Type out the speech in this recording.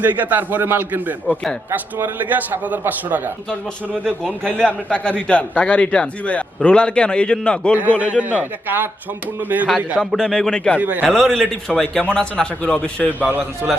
দেখে তারপরে মাল কিনবেন। ওকে। কাস্টমারের লেগে 7500 টাকা। 50 বছরের মধ্যে গন খাইলে আপনি টাকা রিটার্ন। টাকা রিটার্ন। জি ভাইয়া। রোলার কেন? এই জন্য গোল গোল, এই জন্য। এটা কাঠ সম্পূর্ণ মেহগনি কাঠ। সম্পূর্ণ মেহগনি কাঠ। জি ভাইয়া। হ্যালো রিলেটিভ, সবাই কেমন আছেন? আশা করি অবশ্যই ভালো আছেন। চলে।